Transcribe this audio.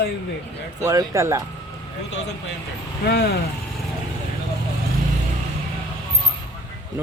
ಒಳ್ಕಲ್ಲ. 2500. ಹಾಂ.